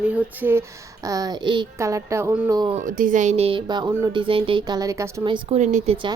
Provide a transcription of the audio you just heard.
হচ্ছে এই কালারটা অন্য ডিজাইনে বা অন্য ডিজাইনটা এই কালারে কাস্টমাইজ করে নিতে চায়।